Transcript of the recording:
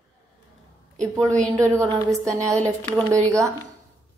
ഇപ്പോൾ വീണ്ടും ഒരു കോർണർ പീസ് തന്നെ, അത് ലെഫ്റ്റിൽ കൊണ്ടുവരിക.